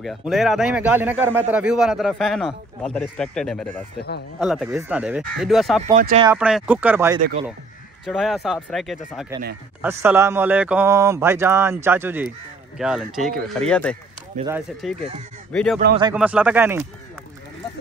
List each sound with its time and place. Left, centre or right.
0.0 s a man's voice: centre
5.9 s speech: right
6.2 s a man's voice: centre
9.8 s a sound: centre
12.7 s a man's voice: centre
16.0 s a man's voice: centre